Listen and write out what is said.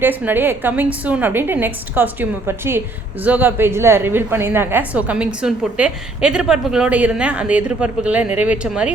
Days முன்னாடியே coming soon அப்படின்ட்டு next காஸ்டியூமை பற்றி ஜோகா பேஜில் ரிவீல் பண்ணியிருந்தாங்க. So coming soon போட்டு எதிர்பார்ப்புகளோடு இருந்தேன். அந்த எதிர்பார்ப்புகளை நிறைவேற்ற மாதிரி.